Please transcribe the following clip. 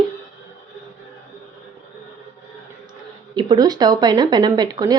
ఇప్పుడు స్టవ్ పైన పెనం పెట్టుకొని